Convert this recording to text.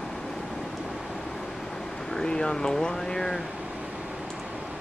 Three on the wire.